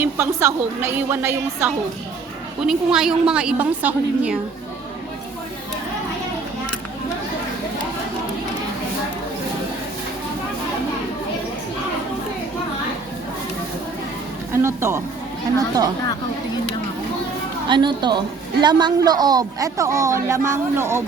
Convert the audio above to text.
Yung pangsahog, naiwan na yung sahog. Kunin ko nga yung mga ibang sahog niya. Ano to? Ano to? Nakaw, tingin lang ako. Ano to? Lamang loob. Ito oh, lamang loob.